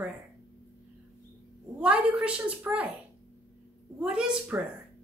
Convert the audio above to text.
Prayer. Why do Christians pray? What is prayer?